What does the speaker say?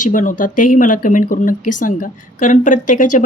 बनवतात तेही मला कमेंट करून नक्की सांगा, कारण प्रत्येकाच्या.